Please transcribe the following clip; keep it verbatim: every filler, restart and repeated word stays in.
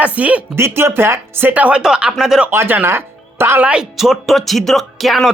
আসি দ্বিতীয় ফ্যাক্ট, সেটা হয়তো আপনাদের অজানা, তালায় ছোট্ট ছিদ্র কেন?